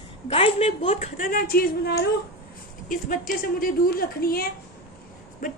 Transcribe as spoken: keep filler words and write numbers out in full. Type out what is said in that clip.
Guys मैं बहुत खतरनाक चीज बना रहा हूँ, इस बच्चे से मुझे दूर रखनी है।